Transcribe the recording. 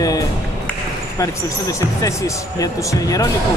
Πάρει τις περισσότερες επιθέσεις για τους Γερόλυκους.